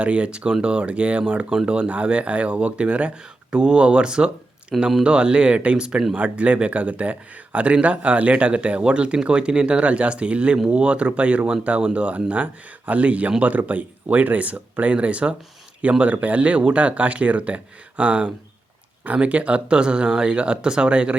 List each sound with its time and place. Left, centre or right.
0.0 s speech: right
4.7 s speech: centre
5.0 s speech: right